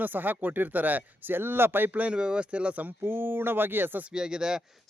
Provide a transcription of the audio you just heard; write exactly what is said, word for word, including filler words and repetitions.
ಸಹ ಕೊಟ್ಟಿರ್ತಾರೆ. ಸೊ ಎಲ್ಲ ಪೈಪ್ಲೈನ್ ವ್ಯವಸ್ಥೆ ಎಲ್ಲ ಸಂಪೂರ್ಣವಾಗಿ ಯಶಸ್ವಿಯಾಗಿದೆ.